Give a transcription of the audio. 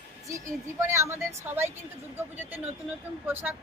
জীবনে আমাদের সবাই কিন্তু দুর্গাপুজোতে নতুন নতুন পোশাক।